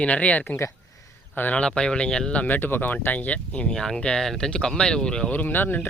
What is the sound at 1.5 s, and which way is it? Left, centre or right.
Speech, left.